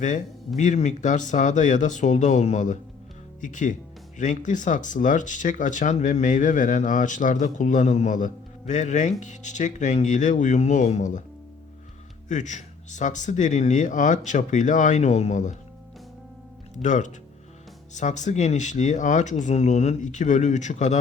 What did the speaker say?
Ve bir miktar sağda ya da solda olmalı. 2. Renkli saksılar çiçek açan ve meyve veren ağaçlarda kullanılmalı ve renk çiçek rengiyle uyumlu olmalı. 3. Saksı derinliği ağaç çapıyla aynı olmalı. 4. Saksı genişliği ağaç uzunluğunun 2/3'ü kadar.